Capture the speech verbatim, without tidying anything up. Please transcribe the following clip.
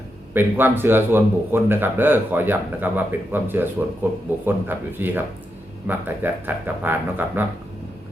เป็นความเชื่อส่วนบุคคลนะครับเด้อขอย้ำนะครับว่าเป็นความเชื่อส่วนบุคคลครับอยู่ที่ครับ มักกะจะขัดกับพานเนาะครับเนาะ